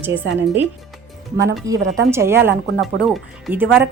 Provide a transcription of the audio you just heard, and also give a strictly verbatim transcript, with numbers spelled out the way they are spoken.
చేశానండి. మనం ఈ వ్రతం చేయాలనుకున్నప్పుడు ఇదివరకు.